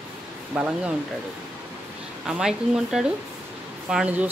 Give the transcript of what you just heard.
బలంగా ఉంటాడు, అమాయకంగా ఉంటాడు. వాడిని.